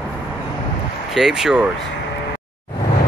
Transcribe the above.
Cape Shores.